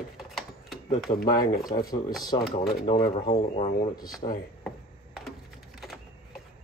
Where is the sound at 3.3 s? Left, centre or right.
Left.